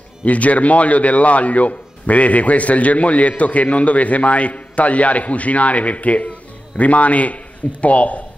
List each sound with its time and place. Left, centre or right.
0.2 s a man's voice: left